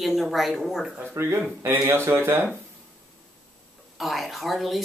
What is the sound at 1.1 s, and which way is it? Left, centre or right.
Speech, right.